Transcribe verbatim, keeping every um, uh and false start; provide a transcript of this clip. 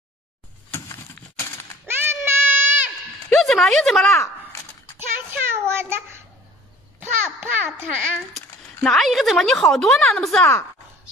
妈妈，又怎么了？又怎么了？他抢我的泡泡糖。哪一个怎么？你好多呢，那不是？